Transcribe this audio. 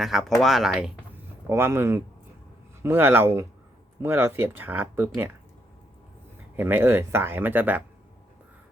นะครับ เพราะว่าอะไร เพราะว่ามึง เมื่อเราเสียบชาร์จปุ๊บเนี่ย เห็นไหมเอ่ยสายมันจะแบบ